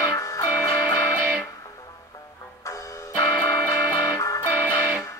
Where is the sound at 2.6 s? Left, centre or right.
Left.